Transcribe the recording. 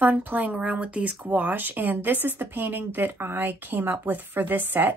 Fun playing around with these gouache, and this is the painting that I came up with for this set.